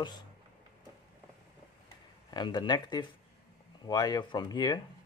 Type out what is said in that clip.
And the negative wire from here.